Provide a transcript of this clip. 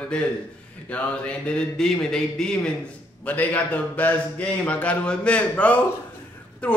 It is. You know what I'm saying? They're the demon, they demons, but they got the best game. I gotta admit, bro. Threw